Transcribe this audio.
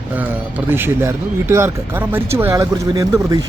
പ്രതീക്ഷയില്ലായിരുന്നു വീട്ടുകാർക്ക്. കാരണം മരിച്ചുപോയ ആളെക്കുറിച്ച് പിന്നെ എന്ത് പ്രതീക്ഷ?